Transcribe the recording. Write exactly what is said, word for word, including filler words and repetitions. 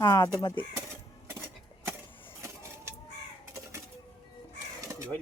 ആ, അത് മതി.